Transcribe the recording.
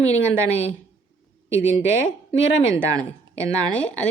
Meaning എന്താണ്? ഇതിന്റെ നിറം എന്താണ് എന്നാണ്.